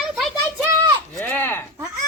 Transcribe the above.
થઈ ગઈ છે. હે. હા.